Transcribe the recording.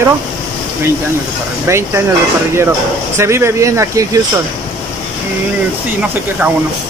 20 años de parrillero. 20 años de parrillero. ¿Se vive bien aquí en Houston? Sí, no se queja uno.